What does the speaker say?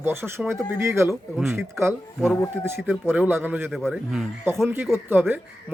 বর্ষার সময় তো পেরিয়ে গেল, এখন শীতকাল, পরবর্তীতে শীতের পরেও লাগানো যেতে পারে। তখন কি করতে হবে?